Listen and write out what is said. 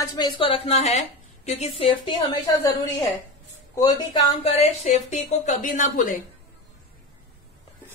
आंच में इसको रखना है, क्योंकि सेफ्टी हमेशा जरूरी है। कोई भी काम करे सेफ्टी को कभी ना भूले।